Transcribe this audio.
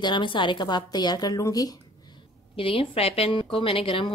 तरह मैं सारे कबाब तैयार कर लूँगी। ये देखिए, फ्राई पैन को मैंने गर्म